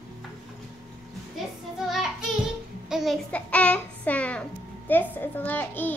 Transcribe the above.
This is the letter E. It makes the S sound. This is the letter E.